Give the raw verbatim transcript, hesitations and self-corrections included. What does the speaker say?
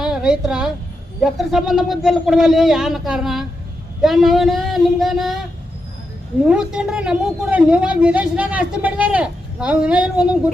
ರೈತರ ಎತ್ತರ ಸಂಬಂಧ ನಮಗೆ ಬಿಲ್ ಕೊಡುವಲ್ಲಿ ಯಾನ ಕಾರಣ? ಯಾನ್ ನಾವೇನ ನಿಮ್ಗೇನ ನೀವು ತಿನ್ರಿ, ನಮಗೂ ಕೂಡ. ನೀವು ವಿದೇಶದಾಗ ಆಸ್ತಿ ಮಾಡಿದಾರೆ, ನಾವು ಇನ್ನ ಇಲ್ಲಿ ಒಂದೊಂದು.